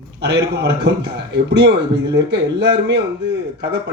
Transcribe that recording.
அனைவருக்கும் வணக்கம். எப்படியும் இப்போ இதில் இருக்க எல்லாருமே வந்து கதை.